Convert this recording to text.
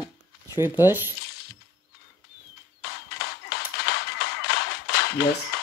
Should we push? Yes.